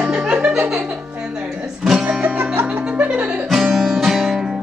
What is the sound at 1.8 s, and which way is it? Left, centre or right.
Music, centre.